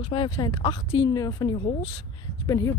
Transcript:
Volgens mij zijn het 18 van die holes. Dus ik ben heel